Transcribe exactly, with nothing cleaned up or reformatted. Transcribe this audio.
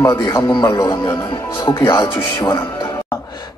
한마디 한국말로 하면은 속이 아주 시원합니다.